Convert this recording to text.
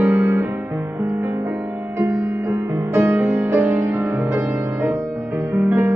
(no speech)